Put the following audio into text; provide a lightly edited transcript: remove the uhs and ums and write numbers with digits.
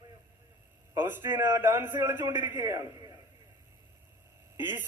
Faustina dance കളിച്ചുകൊണ്ടിരിക്കുകയാണ്. ഈ